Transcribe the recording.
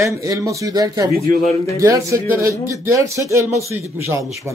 Ben elma suyu derken bu Videolarında hep gerçekten izliyordu. Gerçek elma suyu gitmiş almış bana.